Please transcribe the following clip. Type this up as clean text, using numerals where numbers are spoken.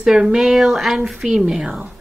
They're male and female.